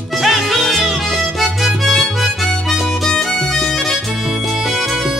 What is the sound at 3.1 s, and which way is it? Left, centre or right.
Music, centre.